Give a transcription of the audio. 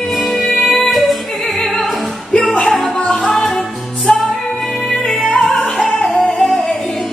You have my heart inside your hand.